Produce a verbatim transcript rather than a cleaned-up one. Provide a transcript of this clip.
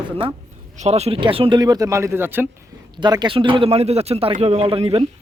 না, সরাসরি cash on ডেলিভারিতে মাল নিতে যাচ্ছেন। যারা ক্যাশ অন ডেলিভারিতে মাল নিতে যাচ্ছেন, তারা কীভাবে মালটা নেবেন?